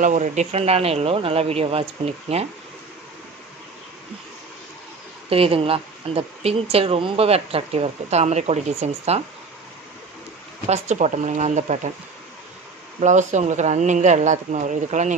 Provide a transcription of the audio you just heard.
ஒரு டிஃப்ரெண்ட்டான எல்லோ. நல்லா வீடியோ வாட்ச் பண்ணிக்கோங்க. தெரியுதுங்களா? அந்த பிங்க் செடி ரொம்பவே அட்ராக்டிவாக இருக்குது. தாமரை கொடி டிசைன்ஸ் தான் ஃபஸ்ட்டு போட்டோம் இல்லைங்களா, அந்த பேட்டர்ன். ப்ளவுஸ் உங்களுக்கு ரன்னிங் தான் எல்லாத்துக்குமே வரும். இதுக்கெல்லாம் நீங்கள்.